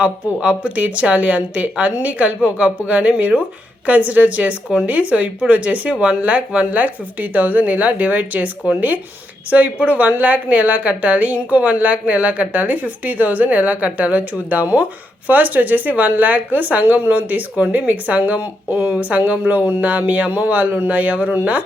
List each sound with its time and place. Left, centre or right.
0.0 s a woman's voice: right